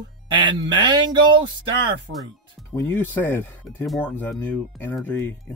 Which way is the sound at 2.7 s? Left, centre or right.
Centre.